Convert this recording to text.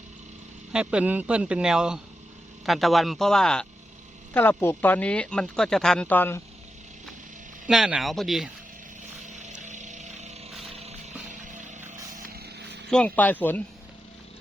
ให้เป็นเพิ่นเป็นแนว ทานตะวัน เพราะว่า ถ้าเราปลูกตอนนี้มันก็จะทันตอน หน้าหนาวพอดี ช่วงปลายฝน